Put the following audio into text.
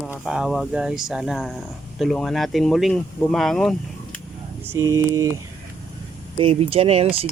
Nakakaawa guys, sana tulungan natin muling bumangon si Baby Janelle, si